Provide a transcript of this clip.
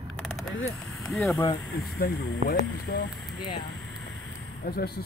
Is it? Yeah, but it's things are wet and stuff. Yeah. That's just.